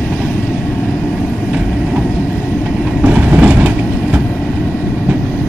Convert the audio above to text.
(no speech)